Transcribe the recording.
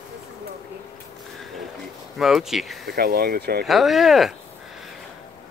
This is Moki. Moki. Look how long the trunk is. Hell yeah.